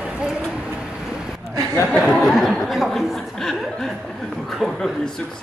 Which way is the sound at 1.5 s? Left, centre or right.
Right.